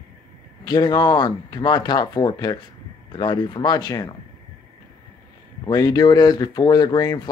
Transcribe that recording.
Getting on to my top 4 picks that I do for my channel. The way you do it is before the green